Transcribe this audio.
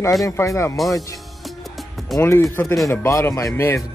I didn't find that much. Only something in the bottom I missed.